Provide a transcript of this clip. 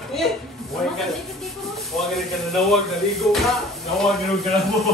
Eh, Huwag ka na nawag, naligo ka. Nawag na ka na mo.